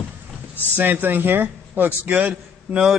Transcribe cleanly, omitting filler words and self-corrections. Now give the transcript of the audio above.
Same thing here. Looks good. No